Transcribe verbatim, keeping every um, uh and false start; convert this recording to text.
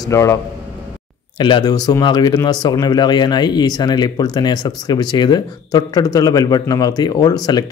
Dollar. എല്ലാ ദിവസവും മാറി വരുന്ന സ്വർണ്ണവില അറിയാനായി ഈ ചാനൽ ഇപ്പോൾ തന്നെ സബ്സ്ക്രൈബ് ചെയ്ത് തൊട്ടടുത്തുള്ള ബെൽ ബട്ടൺ അമർത്തി ഓൾ സെലക്ട്.